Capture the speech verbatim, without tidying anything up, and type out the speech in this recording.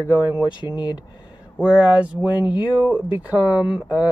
Going, what you need. Whereas when you become a